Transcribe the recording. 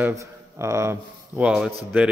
Have, well, it's a